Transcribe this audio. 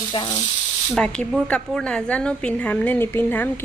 যাওঁ। বাকীবোৰ কাপোৰ নাজানো পিন্ধাম নে নিপিন্ধাম।